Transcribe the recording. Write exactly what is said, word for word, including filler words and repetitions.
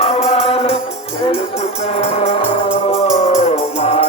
తెలుసుకో.